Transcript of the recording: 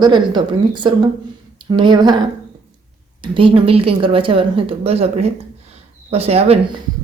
કરેલું તો આપણે મિક્સરમાં ને એવા ભીનું મિલ્કિંગ કરવા જવાનું હોય તો બસ આપણે પછી આવે ને.